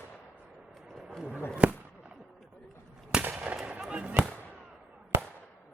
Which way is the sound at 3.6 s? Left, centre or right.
Centre.